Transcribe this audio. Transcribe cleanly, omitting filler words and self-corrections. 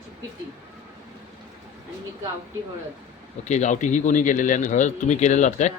पिठी आणि ही गावठी हळद. ओके, गावठी ही कोणी केलेली आहे आणि हळद तुम्ही केलेलं आहात काय?